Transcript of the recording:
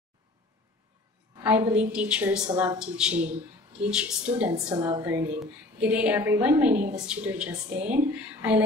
I believe teachers love teaching, teach students to love learning. Good day, everyone. My name is Tutor Justine. I